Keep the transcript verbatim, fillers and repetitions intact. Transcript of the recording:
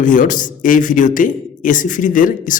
Viewers, এই ভিডিওতে AC ফ্রিজের কিছু।